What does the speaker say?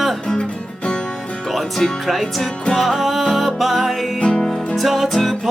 ก่อนที่ใครจะคว้าไป เธอจะพ